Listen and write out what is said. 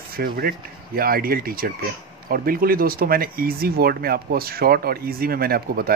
Favourite या ideal teacher पे। और बिल्कुल ही दोस्तों मैंने इजी वर्ड में आपको शॉर्ट और इजी में मैंने आपको बताया।